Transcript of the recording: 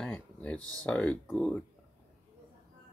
It's so good.